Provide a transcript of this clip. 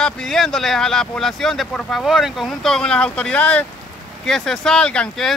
Pidiéndoles a la población de por favor, en conjunto con las autoridades, que se salgan, que